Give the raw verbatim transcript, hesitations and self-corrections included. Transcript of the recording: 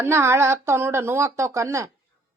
ಕಣ್ಣ ಹಾಳ ಆಗ್ತಾವ ನೋಡ, ನೋವು ಆಗ್ತಾವ ಕಣ್ಣ.